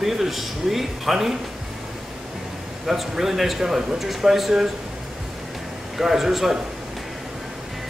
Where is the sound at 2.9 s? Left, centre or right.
Centre.